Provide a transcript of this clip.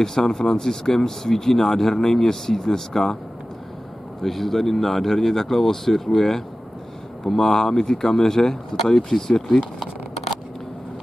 V San Franciskem svítí nádherný měsíc dneska, takže to tady nádherně takhle osvětluje. Pomáhá mi ty kameře to tady přisvětlit.